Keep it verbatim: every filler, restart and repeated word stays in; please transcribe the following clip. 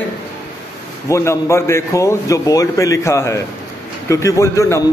वो नंबर देखो जो बोर्ड पे लिखा है, क्योंकि वो जो नंबर।